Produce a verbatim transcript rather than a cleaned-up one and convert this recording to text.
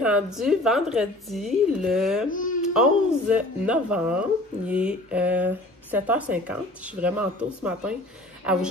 Rendu vendredi le onze novembre, il est euh, sept heures cinquante. Je suis vraiment tôt ce matin.